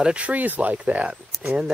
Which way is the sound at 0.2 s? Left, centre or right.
Right.